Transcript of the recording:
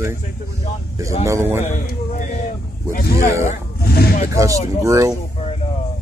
There's another one with the custom grill.